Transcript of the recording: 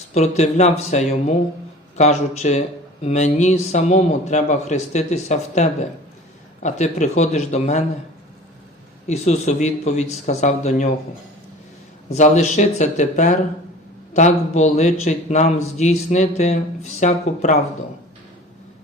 Спротивлявся йому, кажучи: "Мені самому треба хреститися в тебе, а ти приходиш до мене?" Ісус у відповідь сказав до нього: "Залиши це тепер, так бо личить нам здійснити всяку правду".